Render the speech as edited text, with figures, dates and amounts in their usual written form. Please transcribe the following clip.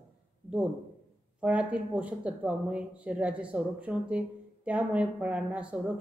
2. फळातील पोषक तत्वामुळे शरीराचे संरक्षण होते, त्यामुळे फळांना संरक्षण.